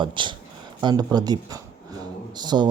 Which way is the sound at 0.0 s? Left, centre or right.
Right.